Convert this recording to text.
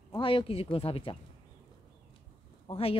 おはよう、キジくん、サビちゃん。おはよ。